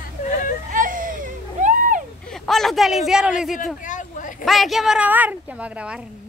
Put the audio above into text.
Hola, te le hicieron, Luisito. Vaya, ¿quién va a grabar? ¿Quién va a grabar?